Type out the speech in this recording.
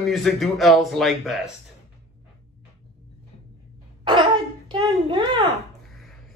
Music do elves like best? I don't know.